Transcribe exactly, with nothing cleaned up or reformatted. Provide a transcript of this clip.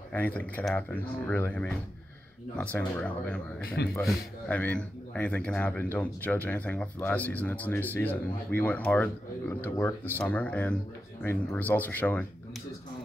Anything could happen, really. I mean, I'm not saying that we're Alabama or anything, but I mean, anything can happen. Don't judge anything off of last season. It's a new season. We went hard to work this summer, and I mean, the results are showing.